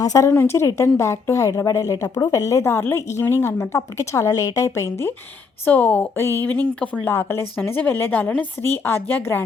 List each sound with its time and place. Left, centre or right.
0.0 s a woman's voice: left
0.3 s a woman's voice: left
5.6 s a woman's voice: centre